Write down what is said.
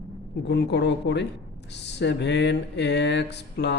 গুণ করো ওপরে, 7x plus।